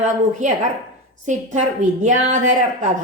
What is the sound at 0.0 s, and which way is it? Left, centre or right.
Speech, right.